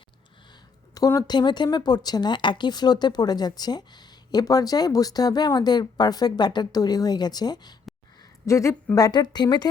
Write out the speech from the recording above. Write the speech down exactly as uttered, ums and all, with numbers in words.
কোনো থেমে থেমে পড়ছে না, একই ফ্লোতে পড়ে যাচ্ছে। এ পর্যায়ে বুঝতে হবে আমাদের পারফেক্ট ব্যাটার তৈরি হয়ে গেছে। যদি ব্যাটার থেমে থেমে